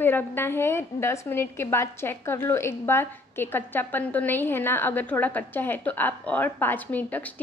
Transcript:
पे रखना है। 10 मिनट के बाद चेक कर लो एक बार कि कच्चापन तो नहीं है ना। अगर थोड़ा कच्चा है तो आप और 5 मिनट तक।